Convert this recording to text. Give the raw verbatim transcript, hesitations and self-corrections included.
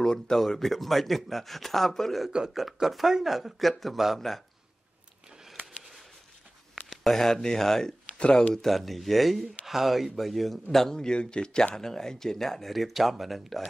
ខ្លួនទៅរបៀបម៉េចហ្នឹងណា។ ថាពិតគាត់គាត់គាត់ភ័យណា គាត់គិតសម្បើមណា។ ហើយហេតុនេះហើយត្រូវតែនិយាយ ហើយបើយើងដឹងយើងជាចាស់ហ្នឹងឯងជាអ្នកដែលរៀបចំអាហ្នឹងឲ្យ។